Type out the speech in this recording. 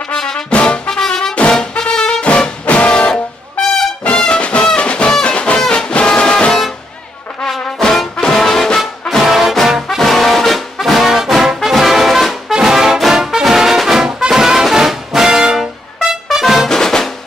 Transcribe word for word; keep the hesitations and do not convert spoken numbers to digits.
(no speech)